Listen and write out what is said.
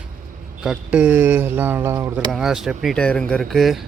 கட்டு எல்லாம் நல்லா கொடுத்துருக்காங்க. ஸ்டெப்னி டயர் இங்கே இருக்குது.